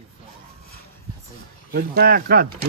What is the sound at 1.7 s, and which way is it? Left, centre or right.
Speech, right.